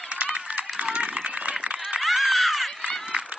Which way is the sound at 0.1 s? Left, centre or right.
Right.